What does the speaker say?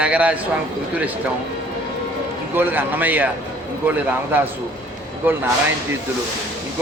త్యాగరాజస్వామి కృతులు ఇష్టం, ఇంకోళ్ళకి అన్నమయ్య, ఇంకోళ్ళు రామదాసు, ఇంకోళ్ళు నారాయణ తీర్థులు, ఇంకో.